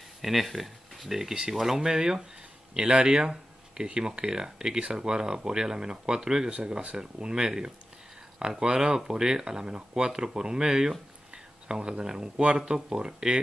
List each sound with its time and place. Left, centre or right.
0.2 s speech: centre